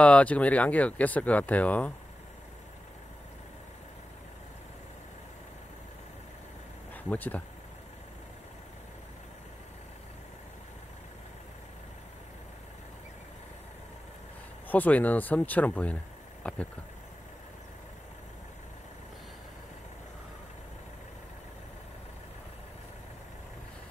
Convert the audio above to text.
지금 이렇게 안개가 꼈을 것 같아요. 멋지다. 호수에 있는 섬처럼 보이네. 앞에 거.